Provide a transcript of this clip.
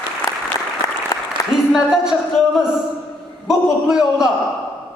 Hizmete çıktığımız bu kutlu yolda.